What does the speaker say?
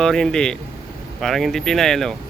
Or hindi? Parang hindi Pinay, ano?